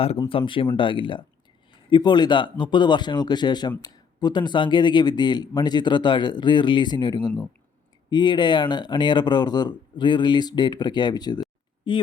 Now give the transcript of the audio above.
ആർക്കും സംശയമുണ്ടാകില്ല. ഇപ്പോൾ ഇതാ 30 വർഷങ്ങൾക്ക് ശേഷം പുത്തൻ സാങ്കേതിക വിദ്യയിൽ മണിച്ചിത്രത്താഴ് റീ റിലീസിനൊരുങ്ങുന്നു. ഈയിടെയാണ് അണിയറ പ്രവർത്തകർ re release date പ്രഖ്യാപിച്ചത്. ഈ